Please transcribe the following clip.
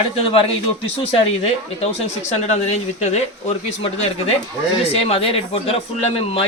அடுத்தது பாருங்க, இது ஒரு டிஷ்யூ சாரி. இது 1600 அந்த ரேஞ்ச் வித்தது. ஒரு பீஸ் மட்டும் தான் இருக்குது. இது சேம் அதே ரேட் பொறுத்தவரை ஃபுல்லாமே.